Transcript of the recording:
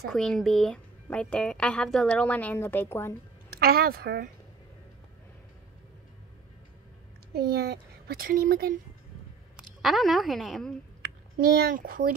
Queen bee right there. I have the little one and the big one. I have her. Yeah. What's her name again? I don't know her name. Neon.